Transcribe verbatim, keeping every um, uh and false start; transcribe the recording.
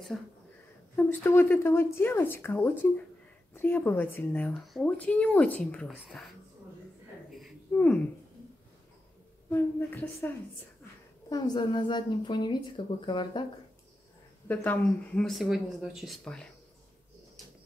Потому что вот эта вот девочка очень требовательная. Очень-очень просто. М-м. Мамина красавица. Там за, на заднем фоне, видите, какой кавардак. Это там мы сегодня с дочерью спали.